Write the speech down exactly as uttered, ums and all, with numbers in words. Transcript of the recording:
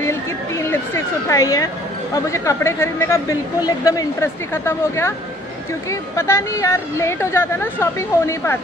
की तीन लिपस्टिक्स उठाई हैं और मुझे कपड़े खरीदने का बिल्कुल एकदम इंटरेस्ट ही ख़त्म हो गया, क्योंकि पता नहीं यार लेट हो जाता है ना, शॉपिंग हो नहीं पाती।